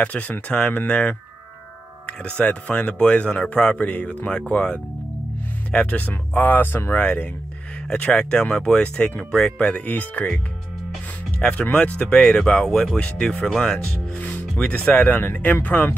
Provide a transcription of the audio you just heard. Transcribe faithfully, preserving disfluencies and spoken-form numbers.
After some time in there, I decided to find the boys on our property with my quad. After some awesome riding, I tracked down my boys taking a break by the East Creek. After much debate about what we should do for lunch, we decided on an impromptu